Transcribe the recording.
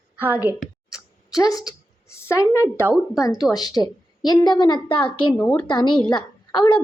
ಹಾಗೆ. ಜಸ್ಟ್ ಸಣ್ಣ ಡೌಟ್ ಬಂತು ಅಷ್ಟೇ ಎಂದವನತ್ತ ಆಕೆ ನೋಡ್ತಾನೇ ಇಲ್ಲ. ಅವಳ.